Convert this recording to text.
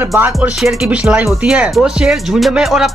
बाघ और शेर के बीच लड़ाई होती है तो शेर झुंड में और।